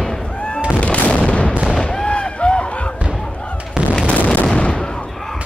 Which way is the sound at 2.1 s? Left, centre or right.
Left.